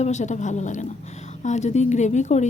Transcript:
আবার সেটা ভালো লাগে না। আর যদি গ্রেভি করি।